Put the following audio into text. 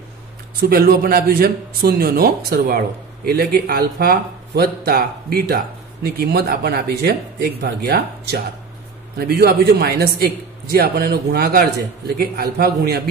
શું પહેલું આપણને આપ્યું છે? શૂન્યનો સરવાળો, એટલે કે આલ્ફા વત્તા બીટાની કિંમત આપણને આપી છે 1/4. અને બીજું આપ્યું છે -1, જે આપણને એનો ગુણાકાર છે, એટલે કે આલ્ફા ગુણ્યા.